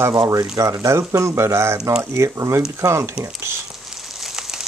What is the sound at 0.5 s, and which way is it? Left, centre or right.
Speech, right.